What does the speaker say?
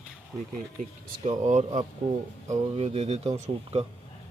देखिए एक इसका और आपको ओवरव्यू दे देता हूँ सूट का।